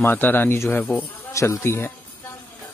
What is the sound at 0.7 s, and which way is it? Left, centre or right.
Speech, left.